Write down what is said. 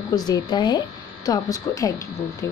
कुछ देता है तो आप उसको thank you बोलते हो।